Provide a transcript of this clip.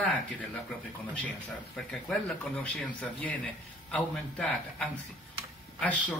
Della propria conoscenza, perché quella conoscenza viene aumentata, anzi assorbita.